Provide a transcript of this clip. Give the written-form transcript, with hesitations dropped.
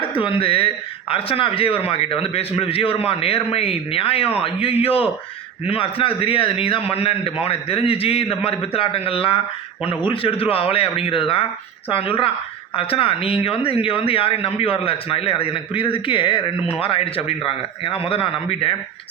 அடுத்து வந்து அர்ச்சனா விஜயவர்மா கிட்ட வந்து பேசும்போது, விஜயவர்மா நேர்மை நியாயம் ஐயோ இன்னும் அர்ச்சனாவுக்கு தெரியாது நீ தான் மன்னன்ட்டு, மவனை தெரிஞ்சிச்சு இந்த மாதிரி பித்தலாட்டங்கள்லாம் உன்னை உரிச்சு எடுத்துருவா அவளே அப்படிங்கிறது தான். ஸோ அவன் சொல்கிறான், அர்ச்சனா நீ இங்கே வந்து யாரையும் நம்பி வரல அர்ச்சனா, இல்லை அது எனக்கு புரியறதுக்கே 2-3 வாரம் ஆயிடுச்சு அப்படின்றாங்க. ஏன்னா முதல் நான் நம்பிட்டேன்.